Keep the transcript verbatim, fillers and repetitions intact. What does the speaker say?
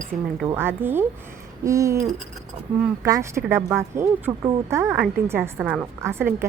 Cement, అది ఈ plastic డబ్బాకి చుట్టూతా అంటించేస్తున్నాను. అసలు ఇంకా.